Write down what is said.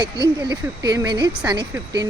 Cycling केली 15 minutes आणि 15.